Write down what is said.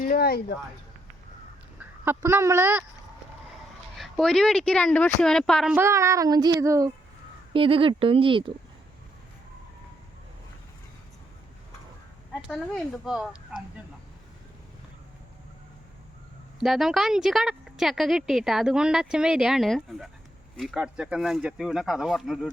ആയുധം. അപ്പൊ നമ്മള് ഒരു വെടിക്ക് രണ്ട് പക്ഷി പോലെ പറമ്പ് കാണാൻ ഇറങ്ങും ചെയ്തു, ഇത് കിട്ടുകയും ചെയ്തു. എത്ര വീണ്ടു പോ? ഇതാ നമുക്ക് 5 കടച്ചക്ക കിട്ടിയിട്ടാ, അതുകൊണ്ട് അച്ഛൻ വരികയാണ്. ഈ കടച്ചക്ക നെഞ്ചത്ത് വീണ കഥ പറഞ്ഞിട്ട്.